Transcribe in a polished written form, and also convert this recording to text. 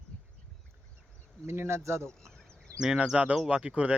Mininath Jadhav. Mininath Jadhav, Waki Khurd.